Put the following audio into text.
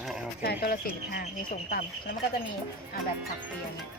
โอเค ใช่ตัวละ45มีสูงต่ำแล้วมันก็จะมีแบบถักเปียเนี่ย